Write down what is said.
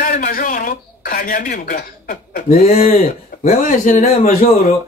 Majoro Kanyamibwa. Wewe General Majoro.